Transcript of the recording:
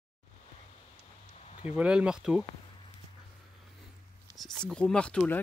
Ok, voilà le marteau. C'est ce gros marteau là.